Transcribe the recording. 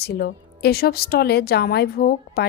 ছিল। এসব স্টলে জামাই ভোগ।